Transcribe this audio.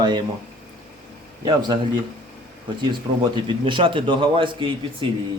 Я взагалі хотів спробувати підмішати до гавайської піцилії.